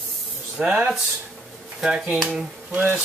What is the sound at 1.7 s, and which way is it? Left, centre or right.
Speech, centre.